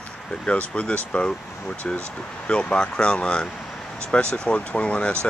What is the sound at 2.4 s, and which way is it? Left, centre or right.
Speech, left.